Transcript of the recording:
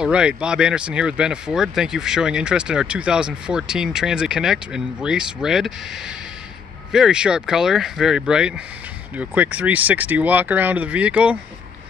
All right, Bob Anderson here with Benna Ford. Thank you for showing interest in our 2014 Transit Connect in race red. Very sharp color, very bright. Do a quick 360 walk around of the vehicle.